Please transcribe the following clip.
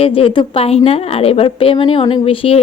যেহেতু পাই না, আর এবার পেয়ে মানে অনেক বেশি।